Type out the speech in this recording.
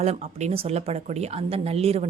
அப்படின்னு சொல்லப்படக்கூடிய அந்த நள்ளிரவு.